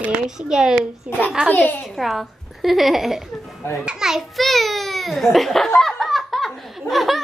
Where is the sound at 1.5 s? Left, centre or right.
Left.